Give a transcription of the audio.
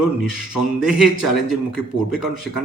নিঃসন্দেহে চ্যালেঞ্জের মুখে পড়বে, কারণ সেখানে।